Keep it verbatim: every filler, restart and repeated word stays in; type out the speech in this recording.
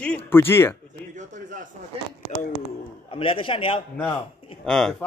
Podia? Você pediu autorização a quem? É o, a mulher da janela. Não. Ah.